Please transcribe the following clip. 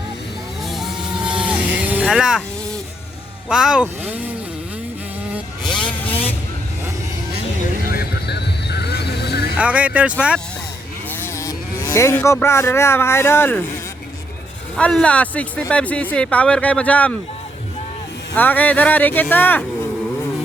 Ala. Wow. Okay, third spot. King Cobra dire mga idol. Ala, 65cc power kay Majam. Okay, dara dikit na.